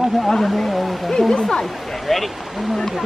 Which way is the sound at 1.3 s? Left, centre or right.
Centre.